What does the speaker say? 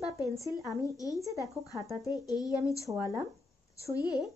বা পেন্সিল আমি এই যে দেখো খাতাতে এই আমি ছোঁয়ালাম, ছুঁয়ে।